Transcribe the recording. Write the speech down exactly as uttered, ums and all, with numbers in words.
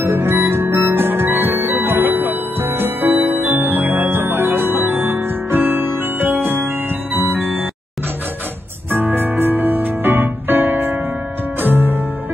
(no speech)